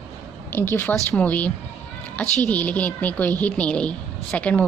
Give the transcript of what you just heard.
इनकी first movie अच्छी थी लेकिन इतनी कोई हिट नहीं रही। सेकंड।